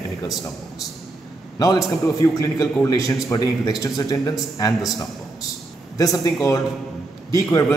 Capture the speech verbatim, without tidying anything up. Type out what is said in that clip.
Anatomical snuff box. Now let's come to a few clinical correlations pertaining to the extensor tendons and the snuff box. There's something called de Quervain.